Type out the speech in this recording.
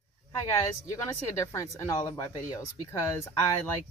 Hi guys, you're going to see a difference in all of my videos because I like